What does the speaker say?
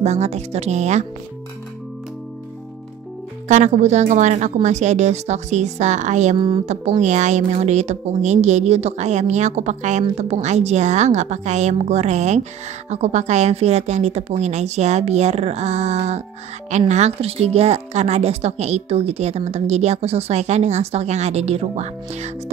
Banget teksturnya ya. Karena kebetulan kemarin aku masih ada stok sisa ayam tepung ya, ayam yang udah ditepungin. Jadi untuk ayamnya aku pakai ayam tepung aja, nggak pakai ayam goreng. Aku pakai ayam fillet yang ditepungin aja biar enak. Terus juga karena ada stoknya itu gitu ya teman-teman. Jadi aku sesuaikan dengan stok yang ada di rumah.